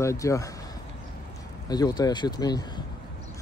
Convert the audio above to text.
Egy jó teljesítmény.